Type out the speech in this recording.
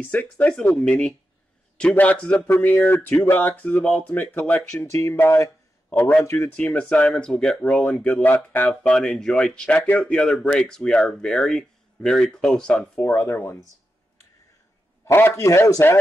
Nice little mini. 2 boxes of Premier, 2 boxes of Ultimate Collection Team Buy. I'll run through the team assignments. We'll get rolling. Good luck. Have fun. Enjoy. Check out the other breaks. We are very, very close on 4 other ones. Hockey House.